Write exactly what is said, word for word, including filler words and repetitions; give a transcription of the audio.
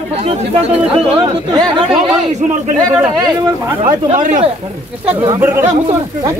ಆಯ್ತು ಮಾಡ್ರಿ.